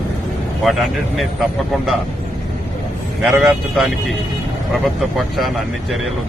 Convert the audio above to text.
వాటన్నిటినీ తప్పకుండా నెరవేర్చడానికి ప్రభుత్వ పక్షాన అన్ని చర్యలు.